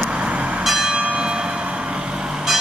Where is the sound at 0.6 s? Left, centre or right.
Centre.